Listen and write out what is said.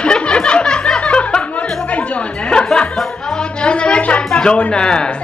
Promote mo kay Jonah. Oo, Jonah Lasagna. Jonah.